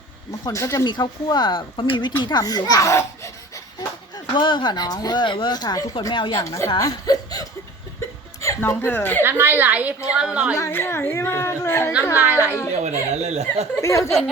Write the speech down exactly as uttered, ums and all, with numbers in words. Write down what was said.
บางคนก็จะมีข้าวคั่วเขามีวิธีทำอยู่ค่ะ เวอร์ค่ะน้องเวอร์เวอร์ค่ะ ทุกคนไม่เอาอย่างนะคะ น้องเธอ น้ำลายไหลเพราะอร่อย น้ำลายไหลมากเลย น้ำลายไหล เปรี้ยวขนาดนั้นเลยเหรอ เปรี้ยวจน